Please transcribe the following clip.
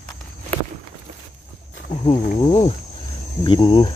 โอ้โห บิน